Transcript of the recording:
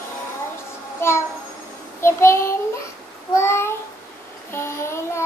You better not cry. And